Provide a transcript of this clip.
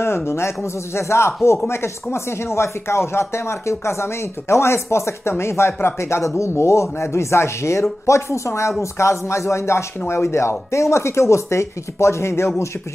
Né? Como se você dissesse: "Ah, pô, como assim a gente não vai ficar? Eu já até marquei o casamento." É uma resposta que também vai pra pegada do humor, né? Do exagero. Pode funcionar em alguns casos, mas eu ainda acho que não é o ideal. Tem uma aqui que eu gostei e que pode render alguns tipos.